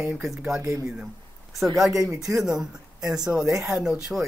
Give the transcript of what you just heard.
Because God gave me them. So God gave me two of them, and so they had no choice.